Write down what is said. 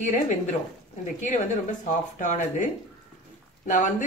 கீரை வெந்துடும். இந்த கீரை வந்து ரொம்ப சாஃப்டானது. நான் வந்து